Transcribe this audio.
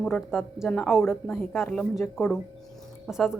मुरडतात, ज्यांना आवडत नाही, कारलं म्हणजे कडू. असाच.